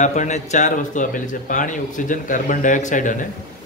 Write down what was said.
આપણને ચાર વસ્તુ આપેલી છે: પાણી, oxygen, carbon dioxide અને